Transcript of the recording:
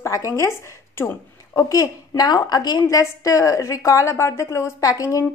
Packing is 2. Okay, now again let's recall about the close packing in